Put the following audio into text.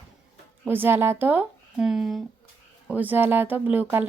ఉజాలాతో blue colour.